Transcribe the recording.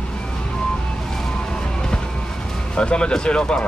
来，上面食蟹肉棒。